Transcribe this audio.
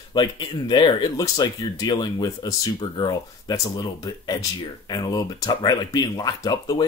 Like in there, it looks like you're dealing with a Supergirl that's a little bit edgier and a little bit tough, right? Like being locked up the way